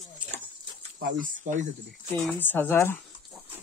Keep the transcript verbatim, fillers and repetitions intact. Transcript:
बावीस बावीस होते. तेवीस हजार.